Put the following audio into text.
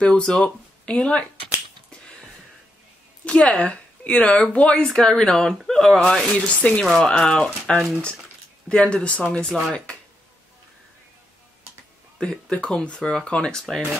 Builds up and you're like, yeah, you know, what is going on? All right, and you just sing your heart out, and the end of the song is like the come through. I can't explain it.